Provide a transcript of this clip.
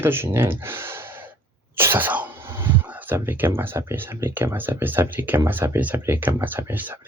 때려주는 주사성. 사비리케 마사빌 사비리케 마사빌 사비리케 마사빌 사비리케 마사빌.